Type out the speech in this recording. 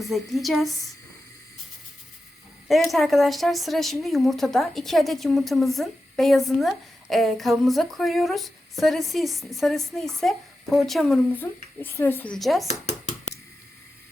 Ekleyeceğiz. Evet arkadaşlar, sıra şimdi yumurtada. 2 adet yumurtamızın beyazını kabımıza koyuyoruz. Sarısını ise poğaça hamurumuzun üstüne süreceğiz.